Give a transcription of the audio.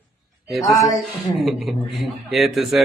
ಏತ್ sir.